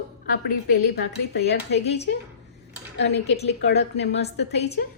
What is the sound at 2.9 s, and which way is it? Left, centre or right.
A woman's voice, left.